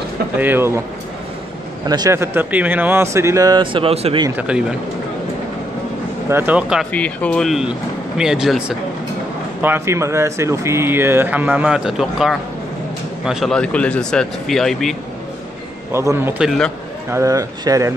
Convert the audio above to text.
اي والله أنا شايف الترقيم هنا واصل إلى 77 تقريبا، فأتوقع في حول 100 جلسة. طبعا في مغاسل وفي حمامات أتوقع. ما شاء الله هذه كلها جلسات VIP، وأظن مطلة على شارع.